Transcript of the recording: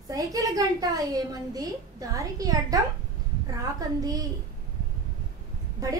Cycle గంట ఏమంది, దారికి అడ్డం రాకంది. బడి.